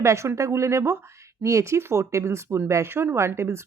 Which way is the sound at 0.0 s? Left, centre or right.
Right.